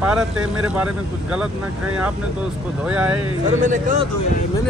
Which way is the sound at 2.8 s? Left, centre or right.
Centre.